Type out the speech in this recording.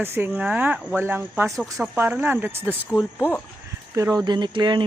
Kasi nga, walang pasok sa paaralan. That's the school po. Pero dineclare ni